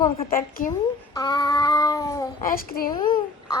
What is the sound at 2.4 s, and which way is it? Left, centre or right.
Speech, left.